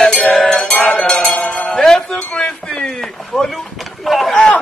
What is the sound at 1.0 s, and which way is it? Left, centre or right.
Cowbell, centre.